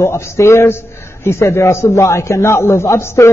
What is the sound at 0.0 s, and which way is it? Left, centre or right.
A man's voice, left.